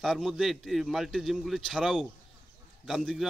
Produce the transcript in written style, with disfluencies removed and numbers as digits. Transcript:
তার মধ্যে মাল্টি জিমগুলি ছাড়াও গান্ধীগ্রাম।